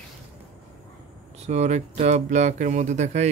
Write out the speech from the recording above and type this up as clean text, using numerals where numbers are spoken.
So আরেকটা ব্ল্যাকের মধ্যে দেখাই।